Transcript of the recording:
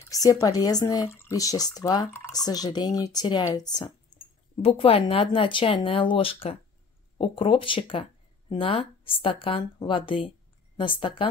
Все полезные вещества, к сожалению, теряются. Буквально одна чайная ложка укропчика на стакан воды. На стакан.